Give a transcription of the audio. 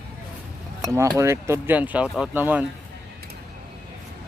Sa mga collector dyan, shout out naman.